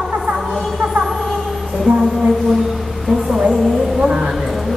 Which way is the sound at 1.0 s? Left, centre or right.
Centre.